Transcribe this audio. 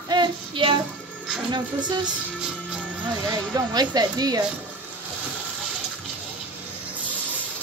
Yeah. You know what this is? Oh yeah, you don't like that, do you?